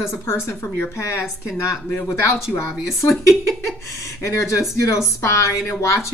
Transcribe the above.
Because a person from your past cannot live without you, obviously. And they're just, you know, spying and watching.